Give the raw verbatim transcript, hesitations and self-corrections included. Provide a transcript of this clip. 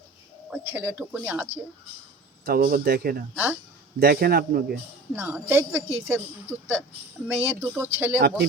ওই ছেলেটুকুনি আছে। তাও আবার দেখে না? হ্যাঁ। দেখেন আপনাকে? না, দেখবে কি, সে দুটো মেয়ে দুটো ছেলে। আপনি।